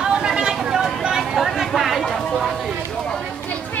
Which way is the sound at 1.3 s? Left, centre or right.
Centre.